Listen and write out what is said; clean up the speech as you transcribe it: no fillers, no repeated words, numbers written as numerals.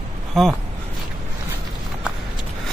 ହଁ।